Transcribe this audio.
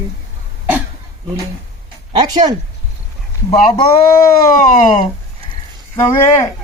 Rolling. Action. बाबो सवे.